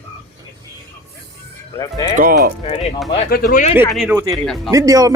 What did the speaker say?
แล้วแต่ ก็ ก็จะรู้ยังไงนี่ดูสิ นิดเดียว